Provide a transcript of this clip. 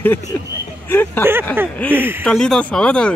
Kali ta sao da.